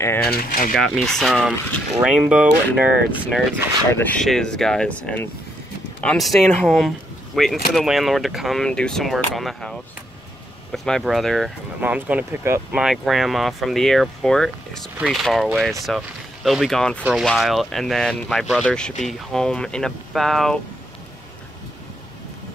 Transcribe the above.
And I've got me some Rainbow Nerds. Nerds are the shiz, guys. And I'm staying home, waiting for the landlord to come and do some work on the house with my brother. My mom's going to pick up my grandma from the airport. It's pretty far away, so they'll be gone for a while. And then my brother should be home in about